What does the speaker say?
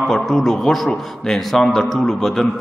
په ټولو غشو، د انسان د ټولو بدن.